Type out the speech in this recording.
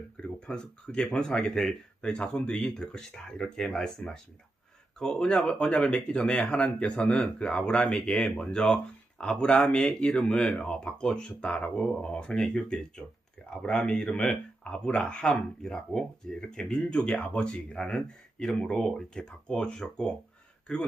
그리고 크게 번성하게 될 너희 자손들이 될 것이다. 이렇게 말씀하십니다. 그 언약을 맺기 전에 하나님께서는 그 아브라함에게 먼저 아브라함의 이름을 바꿔주셨다라고 성경에 기록되어 있죠. 그 아브라함의 이름을 아브라함이라고 이렇게 민족의 아버지라는 이름으로 이렇게 바꿔주셨고, 그리고